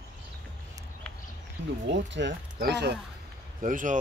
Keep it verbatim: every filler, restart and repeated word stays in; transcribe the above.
In the water, those are those are.